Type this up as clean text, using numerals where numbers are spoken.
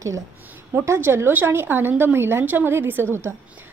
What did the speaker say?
केला. मोठा जल्लोष आणि आनंद महिलांच्या मध्ये दिसत होता.